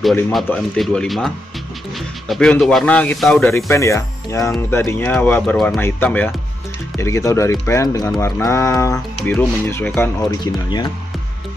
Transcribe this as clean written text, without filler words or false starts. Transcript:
25 atau MT25. Tapi untuk warna kita udah repaint ya, yang tadinya berwarna hitam ya. Jadi kita udah repaint dengan warna biru menyesuaikan originalnya.